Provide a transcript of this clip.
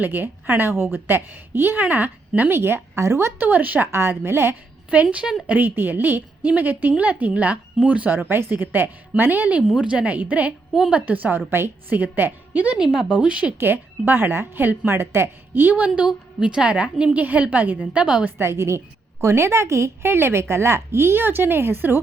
ಹಣ ಹೋಗುತ್ತೆ. ಈ ಹಣ ನಮಗೆ 60 ವರ್ಷ ಆದಮೇಲೆ ಪೆನ್ಷನ್ ರೀತಿಯಲ್ಲಿ ನಿಮಗೆ ತಿಂಗಳ ತಿಂಗಳ 3,000 ರೂಪಾಯಿ ಸಿಗುತ್ತೆ. ಮನೆಯಲ್ಲಿ 3 ಜನ ಇದ್ದರೆ 9,000 ರೂಪಾಯಿ ಸಿಗುತ್ತೆ. ಇದು ನಿಮ್ಮ ಭವಿಷ್ಯಕ್ಕೆ ಬಹಳ ಹೆಲ್ಪ್ ಮಾಡುತ್ತೆ. ಈ ಒಂದು ವಿಚಾರ ನಿಮಗೆ ಹೆಲ್ಪ್ ಆಗಿದೆ ಅಂತ ಭಾವಿಸ್ತಾ ಇದ್ದೀನಿ. ಕೊನೆಯದಾಗಿ ಹೇಳಲೇಬೇಕಲ್ಲ, ಈ ಯೋಜನೆ ಹೆಸರು.